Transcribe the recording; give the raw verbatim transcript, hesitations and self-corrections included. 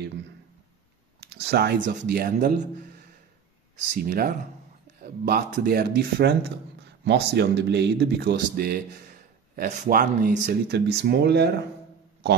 Sides of the handle similar, but they are different mostly on the blade, because the F one is a little bit smaller.